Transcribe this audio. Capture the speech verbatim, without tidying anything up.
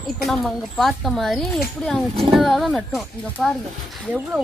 இப்போ நம்ம அங்கே பார்த்த மாதிரி எப்படி அங்கே சின்னதாக தான் நட்டோம். இங்கே பாருங்க எவ்வளோ.